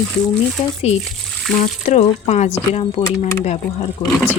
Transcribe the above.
Humic acid মাত্র 5 গ্রাম পরিমাণ ব্যবহার করেছি।